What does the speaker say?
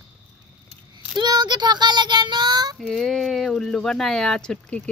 তুমি আমাকে ঠকালে কেন? এ উল্লু বানায়া ছুটকি।